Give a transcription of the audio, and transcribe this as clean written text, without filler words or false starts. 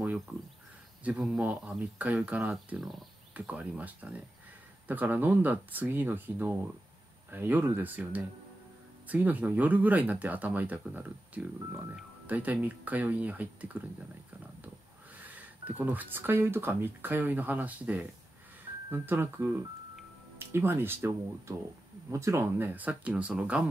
もよく自分も三日酔いかなっていうのは結構ありましたね。だから飲んだ次の日の夜ですよね。次の日の夜ぐらいになって頭痛くなるっていうのはね、だいたい三日酔いに入ってくるんじゃないかなと。で、この二日酔いとか三日酔いの話で、なんとなく今にして思うと、もちろんね、さっきのその我